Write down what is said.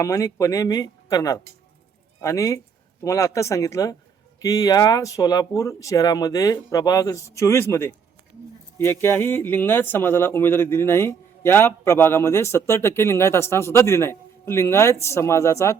प्रामाणिकपणे मी करणार. आणि तुम्हाला आत्ता सांगितलं की या सोलापूर शहरामध्ये प्रभाग 24मध्ये एकाही लिंगायत समाजाला उमेदवारी दिली नाही. या प्रभागामध्ये 70% लिंगायत असताना सुद्धा दिली नाही. लिंगायत समाजाचा.